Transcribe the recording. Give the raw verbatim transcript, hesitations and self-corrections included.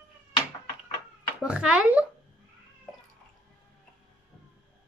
وخل.